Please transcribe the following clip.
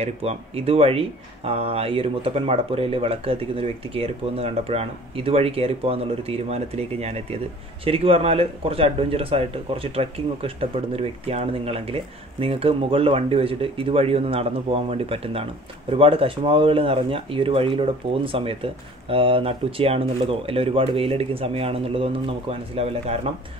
കയറിപ്പോവാം. ഇതുവഴി ഈ ഒരു മുത്തപ്പൻ മടപ്പുരയിൽ വിളക്ക് കത്തിക്കുന്ന ഒരു വ്യക്തി കയറിപ്പോകുന്നത് കണ്ടപ്പോഴാണ് ഇതുവഴി കയറിപ്പോകാന്നുള്ളൊരു തീരുമാനത്തിലേക്ക് ഞാൻ എത്തിയത്. ശരിക്കും പറഞ്ഞാൽ കുറച്ച് അഡ്വഞ്ചറസ് ആയിട്ട് കുറച്ച് ട്രക്കിംഗ് ഒക്കെ ഇഷ്ടപ്പെടുന്ന ഒരു വ്യക്തിയാണ് നിങ്ങളെങ്കിൽ നിങ്ങൾക്ക് മുകളിൽ വണ്ടി വെച്ചിട്ട് ഇതുവഴി ഒന്ന് നടന്നു പോകാൻ വേണ്ടി പറ്റുന്നതാണ്. ഒരുപാട് കശുമാവുകൾ നിറഞ്ഞ ഈ ഒരു വഴിയിലൂടെ പോകുന്ന സമയത്ത് നട്ടുച്ചയാണെന്നുള്ളതോ അല്ല ഒരുപാട് വെയിലടിക്കുന്ന സമയമാണെന്നുള്ളതോ ഒന്നും നമുക്ക് മനസ്സിലാവില്ല. കാരണം